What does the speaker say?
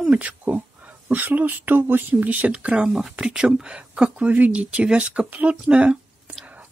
Кромочку ушло 180 граммов. Причем, как вы видите, вязка плотная.